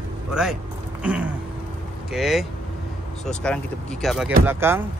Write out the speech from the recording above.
Alright. Okay. So sekarang kita pergi kat bahagian belakang.